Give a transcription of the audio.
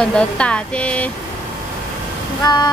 Đỡ ta chứ.